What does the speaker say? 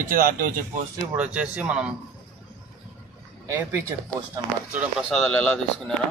వచ్చేది RTO check post. ఇప్పుడు వచ్చేసి మనం AP check post అనమాట. చూడండి ప్రసాదాలు ఎలా తీసుకున్నారో.